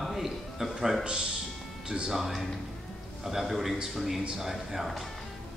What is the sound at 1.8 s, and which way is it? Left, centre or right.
Speech, centre.